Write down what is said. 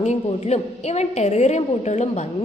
പോട്ടിലും even terrarium പോട്ടുകളിലും ഭംഗി.